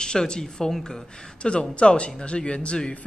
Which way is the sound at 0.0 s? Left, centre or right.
Centre.